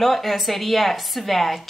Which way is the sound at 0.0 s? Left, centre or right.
Centre.